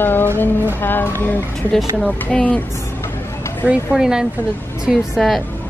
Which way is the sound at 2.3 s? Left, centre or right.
Centre.